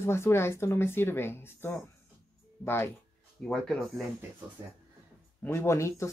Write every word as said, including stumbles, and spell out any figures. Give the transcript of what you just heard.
Es basura, esto no me sirve. Esto, bye. Igual que los lentes, o sea, muy bonitos.